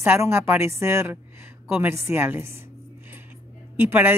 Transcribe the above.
A aparecer comerciales. Y para